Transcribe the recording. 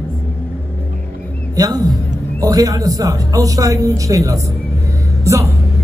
Ja? Okay, alles klar. Aussteigen, stehen lassen. So.